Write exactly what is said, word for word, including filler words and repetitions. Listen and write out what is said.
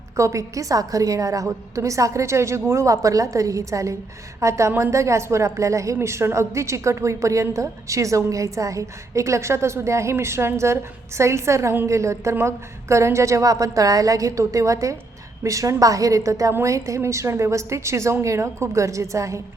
Cup इतकी साखर घेणार आहोत. तुम्ही साखरेच्या ऐवजी गूळ वापरला तरीही चालेल. आता मंद गॅसवर आपल्याला हे मिश्रण अगदी चिकट होईपर्यंत शिजवून घ्यायचं आहे. एक लक्षात असू द्या, हे मिश्रण जर सैलसर राहून गेलं तर मग करंज्या जेव्हा आपण तळायला घेतो तेव्हा ते मिश्रण बाहेर येतं, त्यामुळे ते मिश्रण व्यवस्थित शिजवून घेणं खूप गरजेचं आहे.